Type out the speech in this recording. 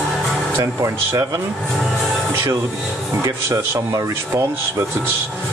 10.7. It still gives some response, but it's